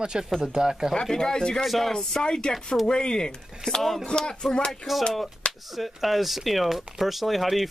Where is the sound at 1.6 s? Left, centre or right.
Centre.